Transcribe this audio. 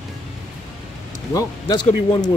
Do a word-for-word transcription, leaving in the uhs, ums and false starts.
Well, that's gonna be one word.